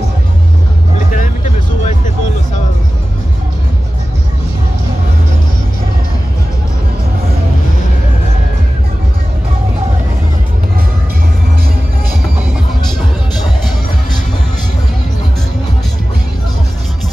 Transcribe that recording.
Literalmente me subo a este todos los sábados.